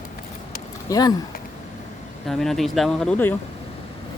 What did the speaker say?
Yan. Dami nating isda mga kadudoy oh.